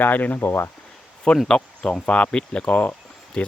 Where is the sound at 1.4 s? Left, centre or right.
Centre; by 3.0 s left.